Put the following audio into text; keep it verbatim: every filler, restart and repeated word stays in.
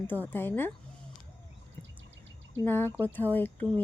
তাই না? না কোথাও একটু।